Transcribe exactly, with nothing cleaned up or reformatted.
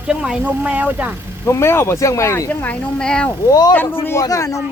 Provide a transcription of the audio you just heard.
เชียงใหม่นมแมวจ้ะ นมแมวบ่เชียงใหม่นี่ เชียงใหม่นมแมว โอ้ จันทบุรีก็นม